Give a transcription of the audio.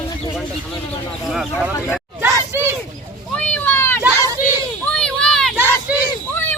Justice! We want justice! We want justice! We